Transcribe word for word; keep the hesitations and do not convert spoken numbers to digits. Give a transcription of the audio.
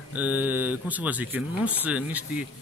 Cum să vă zic, nu sunt niște.